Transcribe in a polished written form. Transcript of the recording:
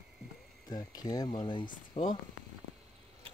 Takie maleństwo.